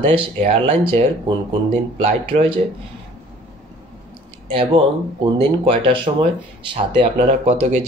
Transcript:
বাংলাদেশ এয়ারলাইন্সের কোন কোন দিন ফ্লাইট রয়েছে এবং কোন দিন কয়টার সময়, সাথে আপনারা কত কেজি।